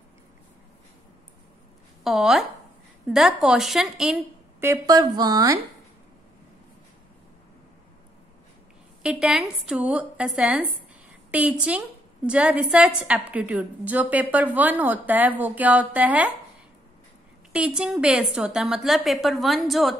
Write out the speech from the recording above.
और the question in paper 1 it tends to assess teaching या research aptitude. जो paper 1 होता है वो क्या होता है, टीचिंग बेस्ड होता है। मतलब पेपर 1 जो होता